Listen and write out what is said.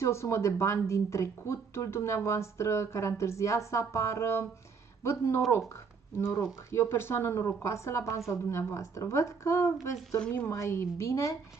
O sumă de bani din trecutul dumneavoastră care a întârziat să apară. Văd noroc, noroc. E o persoană norocoasă la bani sau dumneavoastră. Văd că veți dormi mai bine.